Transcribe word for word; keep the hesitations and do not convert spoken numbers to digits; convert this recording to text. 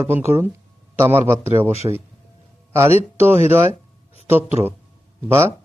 অর্পণ করুন তামার পাত্রে অবশ্যই। আদিত্য হৃদয় স্তোত্র বা।